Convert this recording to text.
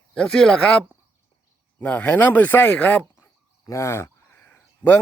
จั่งซี้ล่ะครับ นะ ให้นำไปใช้ครับ นะ